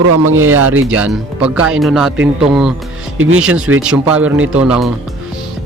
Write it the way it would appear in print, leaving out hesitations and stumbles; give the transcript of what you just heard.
Ang mangyayari dyan, pagka ino natin tong ignition switch, yung power nito ng